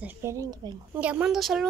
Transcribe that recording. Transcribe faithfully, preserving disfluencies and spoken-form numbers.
Esperen, ya vengo. Ya mando saludos.